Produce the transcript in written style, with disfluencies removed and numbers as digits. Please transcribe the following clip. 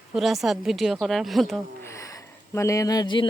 পুরা সাত ভিডিও করার মতো মানে এনার্জি।